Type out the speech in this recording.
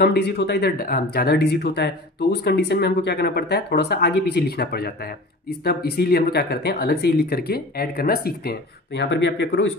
कम digit होता है, इधर ज़्यादा डिजिट होता है, तो उस कंडीशन में हमको क्या करना पड़ता है, थोड़ा सा आगे पीछे लिखना पड़ जाता है। इसीलिए हम लोग क्या करते हैं, अलग से ही लिख करके ऐड करना सीखते हैं। तो यहाँ पर भी आप क्या करो, इसको।